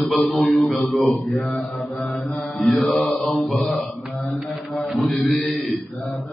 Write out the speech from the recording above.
Balimaw y'u kanto. Ya abana. Ya an fa. Ma laka. Mun de bɛ yen? La.